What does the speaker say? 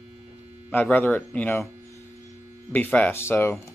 I'd rather it, you know, be fast. So